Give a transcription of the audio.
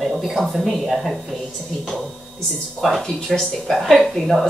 It will become familiar, hopefully, to people. This is quite futuristic, but hopefully not.